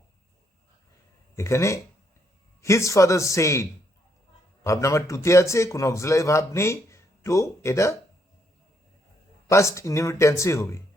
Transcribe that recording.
এখানে his father said verb number টুতে আছে, কোনো অক্সিলারি ভার্ব নেই, তো এটা পাস্ট ইনডেফিনিট টেন্সেই হবে।